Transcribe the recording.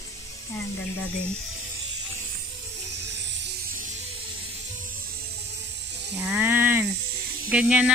Ayan, ganda din. Yan. Ganyan na.